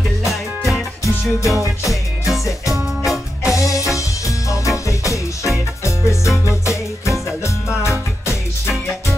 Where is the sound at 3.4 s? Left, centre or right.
Left.